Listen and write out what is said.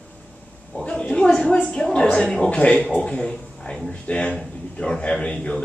Okay. Who has guilders All right, anymore? Okay. I understand you don't have any guilders.